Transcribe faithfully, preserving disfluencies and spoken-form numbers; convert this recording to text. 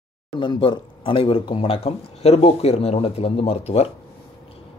நண்பர் அனைவருக்கும் வணக்கம். ஹெர்போகேர் நிறுவனத்திலிருந்து மருத்துவர்.